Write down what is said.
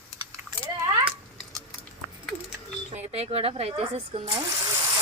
మిగతాయి కూడా ఫ్రై చేసేసుకుందాం.